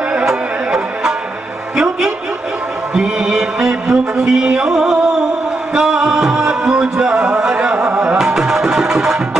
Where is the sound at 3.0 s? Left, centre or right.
Centre.